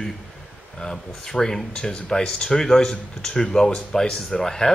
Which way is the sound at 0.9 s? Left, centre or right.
Centre.